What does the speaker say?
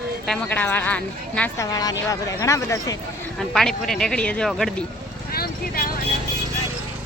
રમકડાવાળા, નાસ્તાવાળા ને એવા બધા ઘણા બધા છે. અને પાણીપુરી રેકડીએ જો ગળદી.